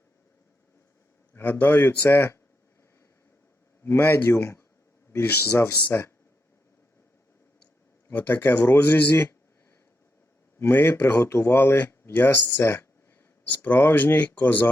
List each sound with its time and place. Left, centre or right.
1.3 s speech: left
3.8 s speech: left
8.1 s speech: left
10.6 s speech: left